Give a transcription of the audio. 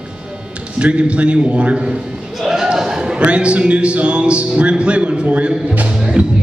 Drinking plenty of water, writing some new songs. We're going to play one for you.